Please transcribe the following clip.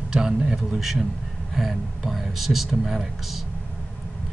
Dunn Evolution and Biosystematics.